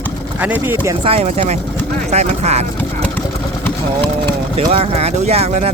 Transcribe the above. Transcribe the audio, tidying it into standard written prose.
อันนี้พี่เปลี่ยนไส้มันใช่ไหมไส้มันขาด โอ้ถือว่าหาดูยากแล้วนะ